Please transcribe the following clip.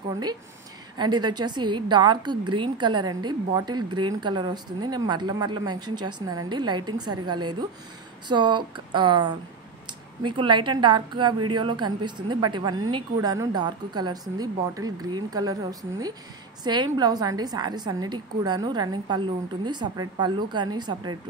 And ఇది వచ్చేసి dark green colour అండి, bottle green colour వస్తుంది. నేను మరల మరల మెన్షన్ చేస్తున్నానండి, లైటింగ్ సరిగా లేదు. సో మీకు లైట్ అండ్ డార్క్గా వీడియోలో కనిపిస్తుంది, బట్ ఇవన్నీ కూడాను డార్క్ కలర్స్ ఉంది, bottle green colour వస్తుంది. సేమ్ బ్లౌజ్ అండి శారీస్ అన్నిటికి కూడాను. రన్నింగ్ పళ్ళు ఉంటుంది, సపరేట్ పళ్ళు కానీ సపరేట్.